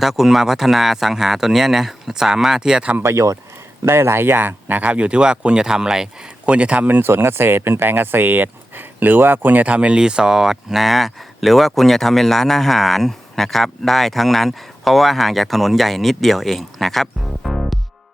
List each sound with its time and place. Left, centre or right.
0.0 s speech: centre
3.0 s speech: right; by 6.8 s centre
6.8 s speech: right
7.1 s speech: right; by 17.7 s centre